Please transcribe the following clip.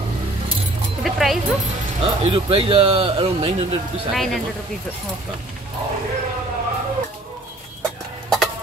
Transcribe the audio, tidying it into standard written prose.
ಇದು ಪ್ರೈಸು? ಇದು price around 900 rupees. 900 rupees, okay.